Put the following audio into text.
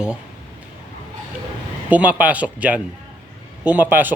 Pumapasok dyan. Pumapasok.